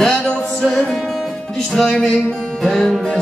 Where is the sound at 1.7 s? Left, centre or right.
Centre.